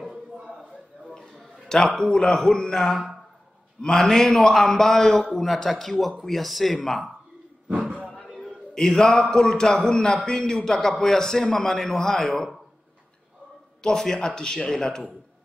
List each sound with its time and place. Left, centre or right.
1.1 s a sound: centre
2.1 s a man's voice: centre
4.6 s a man's voice: centre
8.2 s a sound: centre
9.3 s a man's voice: centre
13.8 s a man's voice: centre